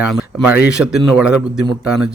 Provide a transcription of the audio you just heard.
മഈശത്തിന് വളരെ ബുദ്ധിമുട്ടാണ്.